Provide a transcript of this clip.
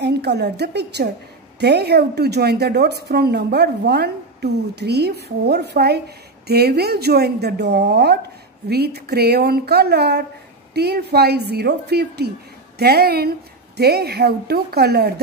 And color the picture. They have to join the dots from number 1, 2, 3, 4, 5. They will join the dot with crayon color till 5050. Then they have to color.